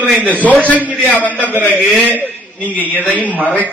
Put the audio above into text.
இந்த social media வந்த பிறகு நீங்க எதையும் மறைக்க.